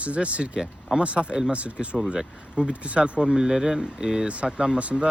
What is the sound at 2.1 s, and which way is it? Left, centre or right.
Speech, centre.